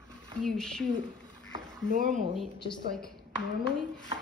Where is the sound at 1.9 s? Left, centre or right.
Right.